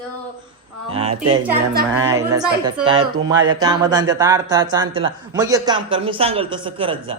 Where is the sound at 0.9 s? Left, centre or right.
Centre.